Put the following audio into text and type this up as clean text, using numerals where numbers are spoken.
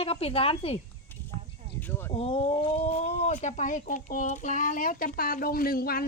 ก็ปิดร้านสิ โอ้ จะไปกกอกลาแล้วจำปาดง1 วัน